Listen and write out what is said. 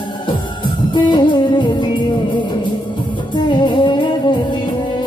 तेरे लिए, तेरे लिए।